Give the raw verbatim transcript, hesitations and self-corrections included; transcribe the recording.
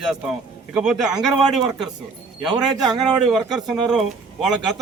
చేస్తాం. ఇకపోతే అంగన్వాడీ వర్కర్స్, ఎవరైతే అంగన్వాడీ వర్కర్స్ ఉన్నారో వాళ్ళ గత.